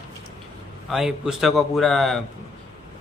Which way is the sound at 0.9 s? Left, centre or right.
Centre.